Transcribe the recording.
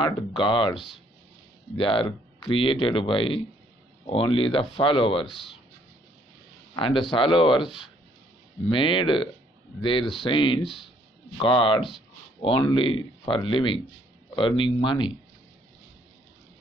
Gods. They are created by only the followers. And the followers made their saints gods only for living, earning money.